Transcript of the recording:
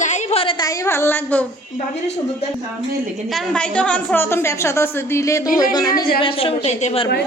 যাই ভরে তাই ভাল লাগবো। কারণ ভাই তো হন প্রথম ব্যবসা তো দিলে তো হইব না, নিজের ব্যবসা উঠাইতে পারবো।